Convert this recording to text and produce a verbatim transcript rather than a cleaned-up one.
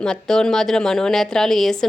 మత్తోన్మాదుల మనోనేత్రాలు యేసు.